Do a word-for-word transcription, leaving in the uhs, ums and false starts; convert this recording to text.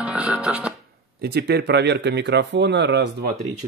За то, что И теперь проверка микрофона. Раз, два, три, четыре.